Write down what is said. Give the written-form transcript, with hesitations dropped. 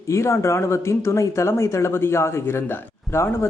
Iran ராணுவத்தின் துணை தலைமை தளபதியாக இருந்தார். ராணுவ